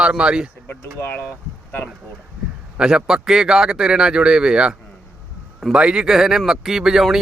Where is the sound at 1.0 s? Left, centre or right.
Left.